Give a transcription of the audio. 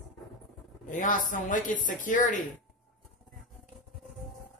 You got some wicked security.